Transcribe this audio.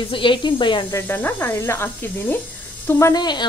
18 by 100 ಅನ್ನು ನಾನೆಲ್ಲ ಹಾಕಿದ್ದೀನಿ. ತುಂಬಾನೇ.